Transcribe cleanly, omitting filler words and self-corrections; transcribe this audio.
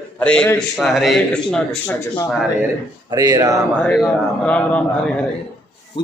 Hare Krishna Hare Krishna Krishna Krishna Hare Hare, Hare Rama Hare Rama Rama Rama Hare Hare.